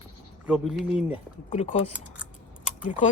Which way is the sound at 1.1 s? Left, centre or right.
Centre.